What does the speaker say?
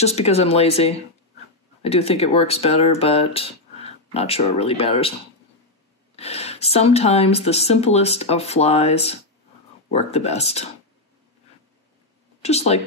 Just because I'm lazy. I do think it works better, but not sure it really matters. Sometimes the simplest of flies work the best. Just like